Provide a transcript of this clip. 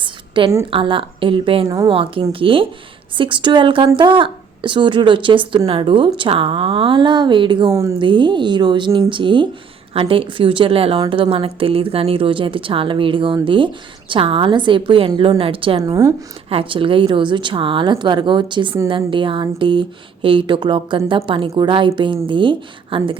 10 అలా వెళ్ళిపోయాను వాకింగ్కి. 6:12 అంతా సూర్యుడు వచ్చేస్తున్నాడు. చాలా వేడిగా ఉంది ఈ రోజు నుంచి. అంటే ఫ్యూచర్లో ఎలా ఉంటుందో మనకు తెలియదు, కానీ ఈ రోజు అయితే చాలా వేడిగా ఉంది. చాలాసేపు ఎండలో నడిచాను. యాక్చువల్గా ఈరోజు చాలా త్వరగా వచ్చేసిందండి ఆంటీ. 8 o'clock అంతా పని కూడా అయిపోయింది. అందుకని.